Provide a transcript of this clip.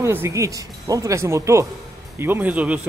Vamos fazer o seguinte, vamos trocar esse motor e vamos resolver o seu.